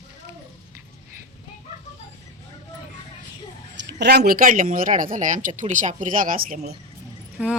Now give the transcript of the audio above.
रांगोळी काढल्यामुळं राडा झालाय आमच्या, थोडीशी अपुरी जागा असल्यामुळं.